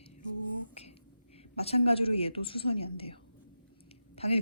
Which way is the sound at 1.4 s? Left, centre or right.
Centre.